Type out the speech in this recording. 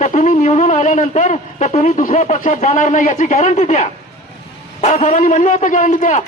तर तुम्ही निवडून आल्यानंतर तर तुम्ही दुसऱ्या पक्षात जाणार नाही याची गॅरंटी द्या. बाळासाहेबांनी म्हणलं होतं, गॅरंटी द्या.